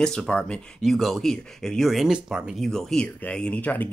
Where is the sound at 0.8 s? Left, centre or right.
Centre.